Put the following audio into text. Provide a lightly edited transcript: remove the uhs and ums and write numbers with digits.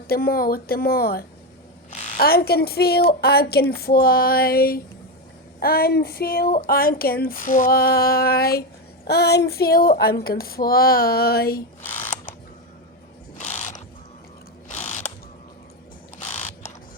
Летимо, летимо. I can feel, I can fly. I'm feel, I can fly. I'm feel, I can fly.